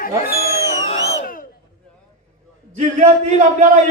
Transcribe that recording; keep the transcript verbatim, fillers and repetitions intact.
जिल्ह्यातील आपल्याला.